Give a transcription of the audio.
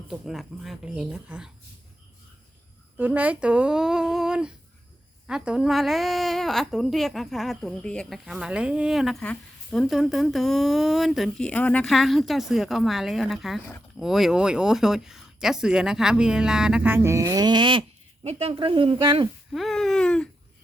ตกหนักมากเลยนะคะ ตุนเอ้ยตุน อาตุนมาแล้วอาตุนเรียกนะคะอาตุนเรียกนะคะ มาแล้วนะคะ ตุนตุนตุนตุนตุนขี้อ้อนะคะ เจ้าเสือก็มาแล้วนะคะ โอ้ยโอ้ยโอ้ยโอ้ยเจ้าเสือนะคะเวลานะคะแหน ไม่ต้องกระหึ่มกัน